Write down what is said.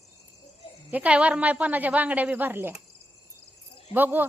हे काय वरमायपणाच्या बांगड्या बी भरल्या. बघू.